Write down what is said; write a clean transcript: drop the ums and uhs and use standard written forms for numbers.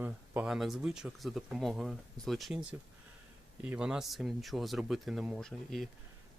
Поганих звичок, за допомогою злочинців, і вона з цим нічого зробити не може. І